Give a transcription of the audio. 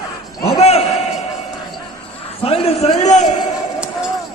Babu, side side.